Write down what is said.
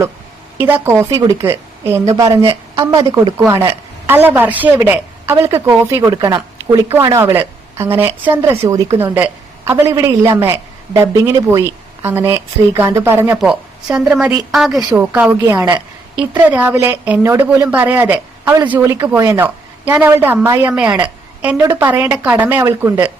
ഇതാ കോഫി കുടിക്ക് എന്ന് പറഞ്ഞ് അമ്മ അത് കൊടുക്കുവാണ്. അല്ല, വർഷ എവിടെ? അവൾക്ക് കോഫി കൊടുക്കണം. കുളിക്കുവാണോ അവള്? അങ്ങനെ ചന്ദ്ര ചോദിക്കുന്നുണ്ട്. അവളിവിടെ ഇല്ല അമ്മേ, ഡബ്ബിങ്ങിന് പോയി. അങ്ങനെ ശ്രീകാന്ത് പറഞ്ഞപ്പോ ചന്ദ്രമതി ആകെ ഷോക്കാവുകയാണ്. ഇത്ര രാവിലെ എന്നോട് പോലും പറയാതെ അവൾ ജോലിക്ക് പോയെന്നോ? ഞാൻ അവളുടെ അമ്മായി അമ്മയാണ്, എന്നോട് പറയേണ്ട കടമ അവൾക്കുണ്ട്.